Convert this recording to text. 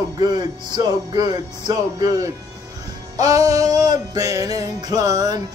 Good, so good, so good. I've been inclined.